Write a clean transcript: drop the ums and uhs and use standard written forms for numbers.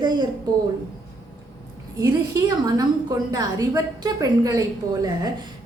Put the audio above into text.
போல், இறுகிய மனம் கொண்ட அறிவற்ற பெண்களைப் போல.